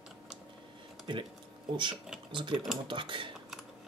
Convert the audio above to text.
Или лучше закрепим вот так.